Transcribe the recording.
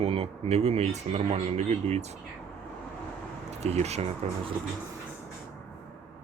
Воно не вимиється нормально, не видується. Тільки гірше, напевно, зроблю.